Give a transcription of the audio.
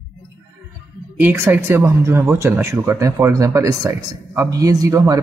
एक साइड से अब हम जो है वो चलना शुरू करते हैं, फॉर एग्जांपल इस साइड से। अब ये ज़ीरो हमारे